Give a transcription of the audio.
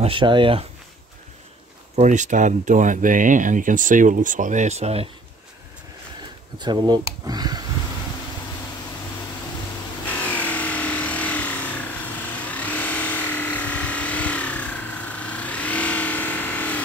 I'll show you. I've already started doing it there, and you can see what it looks like there, so let's have a look.